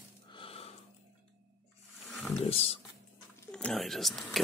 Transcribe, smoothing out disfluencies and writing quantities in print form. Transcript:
And this, I just